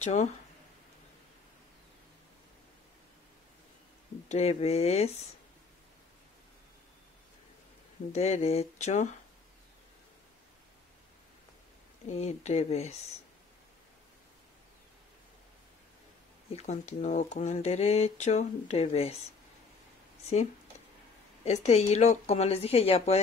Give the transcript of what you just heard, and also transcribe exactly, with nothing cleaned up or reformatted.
Revés, derecho y revés. Y continúo con el derecho, revés, ¿sí? Este hilo, como les dije, ya pueden